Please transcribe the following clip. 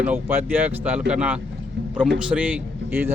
ઉપાધ્યક્ષ, તાલુકાના પ્રમુખશ્રી, એ જ.